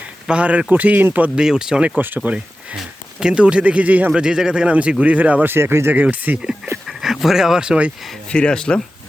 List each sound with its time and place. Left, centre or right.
0.3 s speech: centre
1.4 s speech: centre
2.0 s speech: right
2.7 s a man's voice: centre
4.1 s speech: centre; by 5.9 s right
5.9 s speech: right
6.8 s speech: centre
8.3 s speech: centre